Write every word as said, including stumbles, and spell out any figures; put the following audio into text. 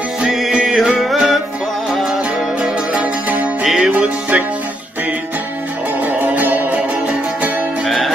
See her father, he was six feet tall.